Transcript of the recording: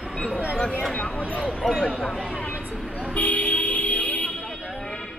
坐在这边，然后就我看他们。